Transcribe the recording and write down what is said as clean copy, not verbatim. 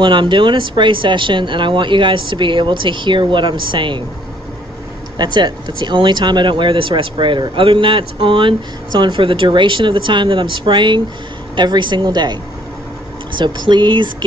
When I'm doing a spray session and I want you guys to be able to hear what I'm saying. That's it. That's the only time I don't wear this respirator. Other than that, it's on. It's on for the duration of the time that I'm spraying every single day. So please.